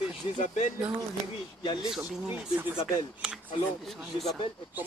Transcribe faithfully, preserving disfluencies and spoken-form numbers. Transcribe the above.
Jézabel qui dirige, il y a l'esprit de Jézabel. Alors Jézabel est.